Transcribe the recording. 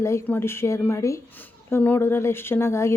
Like ಮಾಡಿ, share ಮಾಡಿ. ಇವಾಗ ನೋಡಿದ್ರಲ್ಲ ಎಷ್ಟು ಚೆನ್ನಾಗಿ.